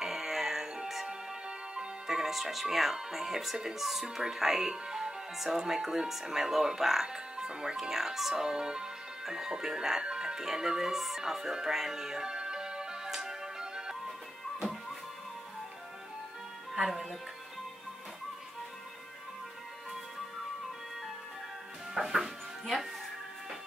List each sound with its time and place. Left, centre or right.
0.0 s music: centre
1.8 s speech: centre
21.9 s music: centre